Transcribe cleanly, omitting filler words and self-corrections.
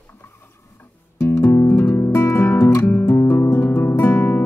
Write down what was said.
(no speech)